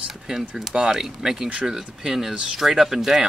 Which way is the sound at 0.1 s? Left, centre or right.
Centre.